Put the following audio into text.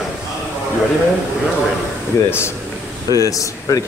You ready, man? You're ready. Look at this. Look at this. Ready.